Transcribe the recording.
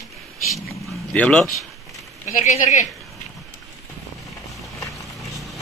Diablo? Sergey, Sergey.